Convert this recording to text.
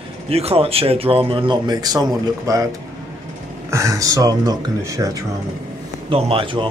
You can't share drama and not make someone look bad. So I'm not going to share drama. Not my drama.